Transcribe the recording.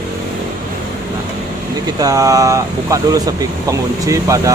Nah, ini kita buka dulu sepik pengunci pada